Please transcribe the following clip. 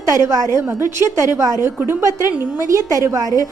தருவாரு, மகிழ்ச்சியை தருவாரு, குடும்பத்துல நிம்மதியை தருவாரு.